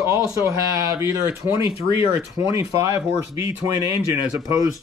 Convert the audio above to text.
Also have either a 23 or a 25 horse V-twin engine as opposed